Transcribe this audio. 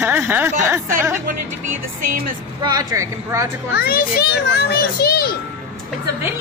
Bud said he wanted to be the same as Broderick, and Broderick wants him to be a good one with him. It's a video.